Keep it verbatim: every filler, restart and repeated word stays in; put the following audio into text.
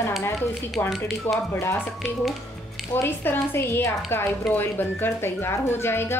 बनाना है तो इसकी क्वांटिटी को आप बढ़ा सकते हो। और इस तरह से ये आपका आईब्रो ऑयल बनकर तैयार हो जाएगा।